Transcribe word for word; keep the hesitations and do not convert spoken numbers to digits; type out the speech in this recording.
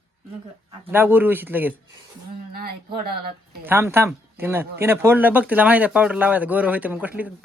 मग आता. लाव गोरी उशीत लगेच. हम्म, नाही, फोडावं लागते. थांब थांब, तिनं तिनं फोडलं बघ, तिला माहिती आहे पावडर लावायचं गोरं होतं, मग कसली.